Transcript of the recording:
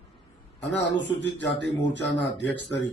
અને અનુસૂચિત જાતિ મોરચાના અધ્યક્ષ તરીકે.